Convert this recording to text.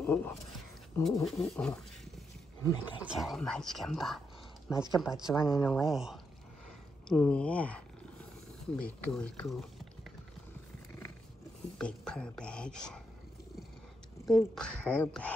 Ooh, ooh, ooh, ooh, ooh. Oh my God, Munchkin Bot. Munchkin Bot's running away. Yeah. Big gooey goo. Big purr bags. Big purr bags.